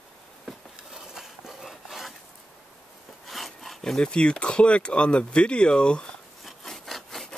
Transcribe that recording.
And if you click on the video